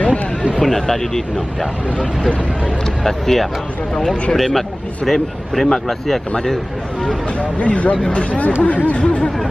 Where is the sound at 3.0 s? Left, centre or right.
Centre.